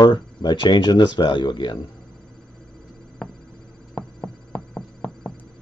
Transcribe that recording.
By changing this value again.